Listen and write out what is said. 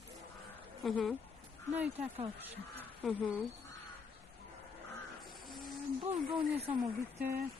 No i tak odszedł. Ból był niesamowity.